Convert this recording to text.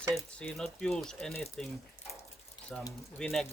Said she not use anything, some vinegar.